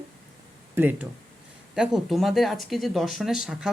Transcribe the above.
Plato. দেখো, তোমাদের আজকে যে দর্শনের শাখা।